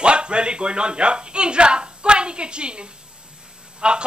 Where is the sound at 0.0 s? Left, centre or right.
Right.